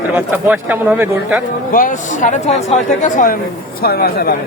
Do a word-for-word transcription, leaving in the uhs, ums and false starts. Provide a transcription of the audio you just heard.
বাচ্চা। বয়স কেমন হবে গরুটার? বয়স সাড়ে ছয় ছয় থেকে ছয় ছয় মাস আরামে।